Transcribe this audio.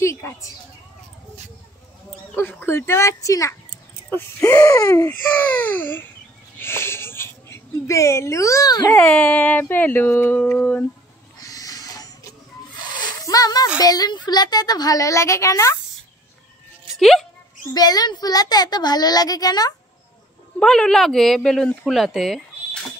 ঠিক আছে। উফ, খুলতে পারছি না। বেলুন। হ্যাঁ, বেলুন। মামা, বেলুন ফুলাতে এত ভালো লাগে কেন? কি? বেলুন ফুলাতে এত ভালো লাগে কেন? ভালো লাগে বেলুন ফুলাতে।